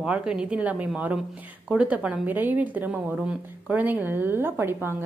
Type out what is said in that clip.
வாழ்க்கை நிதி நிலைமை மாறும். கொடுத்த பணம் விரைவில் திரும்ப வரும். குழந்தைங்க நல்லா படிப்பாங்க.